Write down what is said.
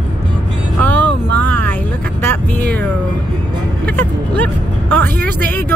Oh my, look at that view. Look. Oh, here's the eagle.